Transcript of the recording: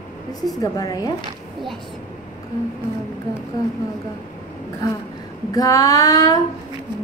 This is Gabara, yeah? Yes. Ga, ga, ga, ga, ga, ga, ga.